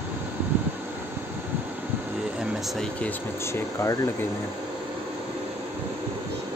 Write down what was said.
ये MSI के इसमें 6 कार्ड लगे हुए हैं।